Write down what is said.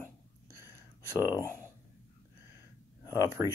So I appreciate.